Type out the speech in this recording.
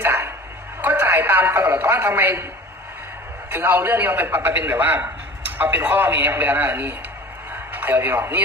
จ่าย ก็จ่ายตามปกติแต่ว่าทำไม ถึงเอาเรื่องนี้มาเป็นแบบว่ามาเป็นข้อแม้เป็นอะไรนี่ ใครเอาพี่น้องนี่